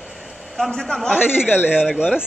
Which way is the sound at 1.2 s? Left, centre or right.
Left.